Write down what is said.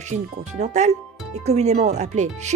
Chine continentale, et communément appelée.